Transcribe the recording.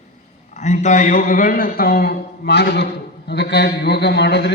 ಇಂಥ ಯೋಗಗಳನ್ನ ತಾವು ಮಾಡಬೇಕು. ಅದಕ್ಕಾಗಿ ಯೋಗ ಮಾಡೋದ್ರಿಂದ.